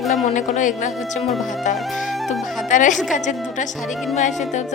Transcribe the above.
এগুলা মনে করো এগুলা হচ্ছে মোর ভাতার। তো ভাতারের কাছে দুটা শাড়ি কিনবা আসে তো।